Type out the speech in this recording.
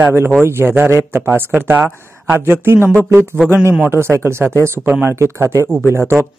આવેલ હોય, જે આધારે તપાસ કરતા આ વ્યક્તિ નંબર પ્લેટ વગરની મોટરસાયકલ સાથે સુપરમાર્કેટ ખાતે ઉભેલ હતો.